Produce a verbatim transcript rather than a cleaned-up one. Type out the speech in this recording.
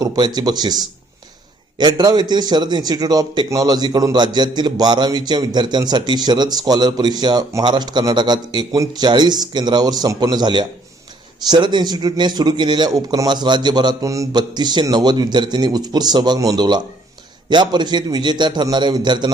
रुपयाचे बक्षीस. यड्राव येथील शरद इन्स्टिट्यूट ऑफ टेक्नॉलॉजीकडून राज्यातील बारावीच्या विद्यार्थ्यांसाठी शरद स्कॉलर परीक्षा महाराष्ट्र, कर्नाटकात एकूण चाळीस केंद्रावर संपन्न झाल्या. शरद इन्स्टिट्यूटने सुरू केलेल्या उपक्रमास राज्यभरातून बत्तीसशे नव्वद विद्यार्थ्यांनी उत्स्फूर्त सहभाग नोंदवला. या परीक्षेत विजेत्या ठरणाऱ्या विद्यार्थ्यांना.